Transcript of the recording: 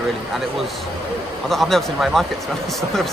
Really, and it was, I've never seen rain like it, to be honest. I've never